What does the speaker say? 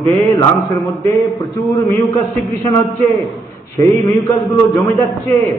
লাংসের মধ্যে প্রচুর mucus secretion হচ্ছে, সেই মিউকাসগুলো জমে যাচ্ছে।